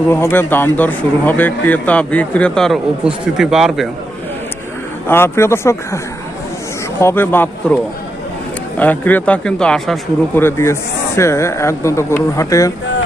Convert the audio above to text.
শুরু হবে, দাম দর শুরু হবে, ক্রেতা বিক্রেতার উপস্থিতি বাড়বে। প্রিয় দর্শক, সবে মাত্র ক্রেতা কিন্তু আসা শুরু করে দিয়েছে একদন্ত গরুর হাটে।